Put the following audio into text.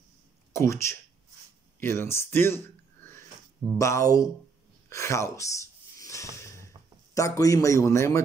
Kuća. Jedan stil Bauhaus. Tako ima i u Nemačkoj.